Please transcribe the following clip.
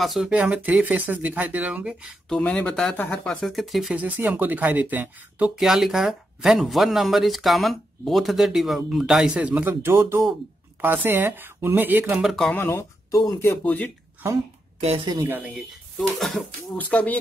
पासों पे हमें three faces दिखाई दे रहे होंगे। तो मैंने बताया था हर पासेस के थ्री फेसेस ही हमको दिखाई देते हैं। तो क्या लिखा है, when one number is common both the dices, मतलब जो दो पासे हैं उनमें एक नंबर कॉमन हो तो उनके अपोजिट हम कैसे निकालेंगे। तो उसका भी।